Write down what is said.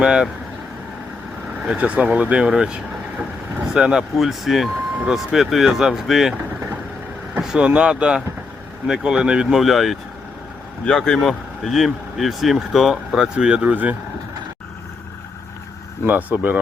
Мер В'ячеслав Володимирович все на пульсі, розпитує завжди, що треба, ніколи не відмовляють. Дякуємо їм і всім, хто працює, друзі. Нас обирає.